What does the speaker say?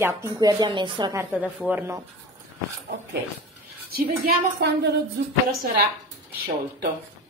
Piatto in cui abbiamo messo la carta da forno. Ok, ci vediamo quando lo zucchero sarà sciolto.